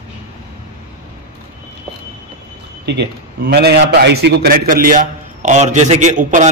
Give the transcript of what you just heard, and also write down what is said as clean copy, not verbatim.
ठीक है, मैंने यहाँ पे आईसी को कनेक्ट कर लिया और जैसे कि ऊपर।